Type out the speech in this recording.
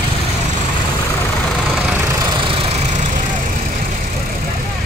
(no speech)